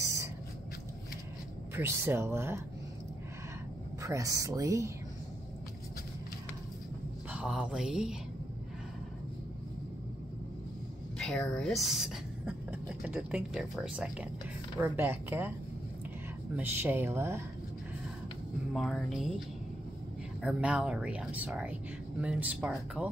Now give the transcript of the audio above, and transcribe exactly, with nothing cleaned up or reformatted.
Priscilla, Presley, Polly, Paris, I had to think there for a second, Rebecca, Michaela, Marnie, or Mallory, I'm sorry, Moon Sparkle.